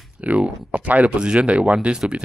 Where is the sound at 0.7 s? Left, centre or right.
Right.